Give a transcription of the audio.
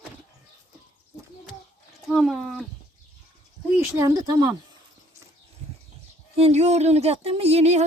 Tamam. Bu işlem de tamam. Şimdi yoğurdunu kattım mı yemeği.